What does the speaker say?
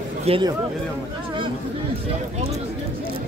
Geliyorum.